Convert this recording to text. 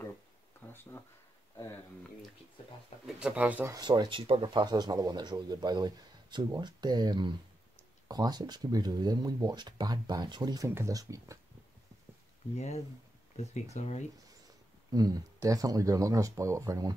Pasta. You mean pizza pasta? Pizza pasta. Sorry, cheeseburger pasta is another one that's really good, by the way. So we watched classic Scooby-Doo, then we watched Bad Batch. What do you think of this week? Yeah, this week's alright. Definitely good. I'm not going to spoil it for anyone.